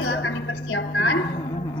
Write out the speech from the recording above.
Silakan dipersiapkan.